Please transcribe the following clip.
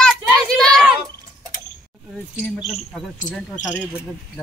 इसमें मतलब अगर स्टूडेंट और सारे मतलब।